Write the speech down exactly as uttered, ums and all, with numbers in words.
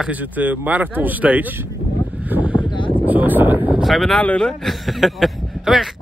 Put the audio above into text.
Is het uh, marathon stage. Zoals, uh, ga je me nalullen? Ga weg!